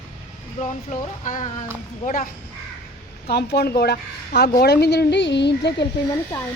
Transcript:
Ground floor గోడ, compound గోడ, ఆ గోడ మీద నుండి ఈ ఇంట్లోకి వెళ్ళిపోయిందని.